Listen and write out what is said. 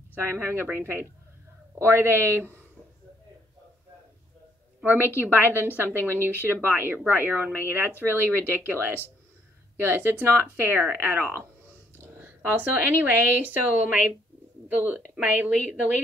Sorry, I'm having a brain fade. Or make you buy them something when you should have brought your own money. That's really ridiculous. It's not fair at all. Also, anyway, so the lady